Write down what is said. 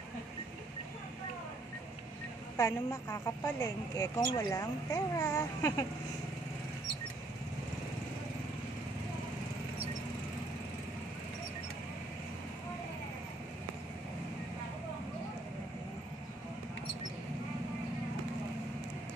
Paano makakapalengke kung walang pera?